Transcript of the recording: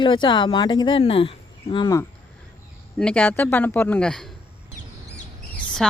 வச்சா மாட்டேங்குதா என்ன? ஆமாம், இன்றைக்கி அதான் பண்ண போகிறேனுங்க.